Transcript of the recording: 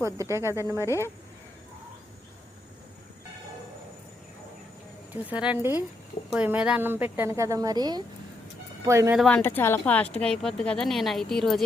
పొద్దుటే కదండి. మరి చూసారండి, పొయ్యి మీద అన్నం పెట్టాను కదా. మరి పొయ్యి మీద వంట చాలా ఫాస్ట్గా అయిపోద్ది కదా. నేనైతే ఈరోజు.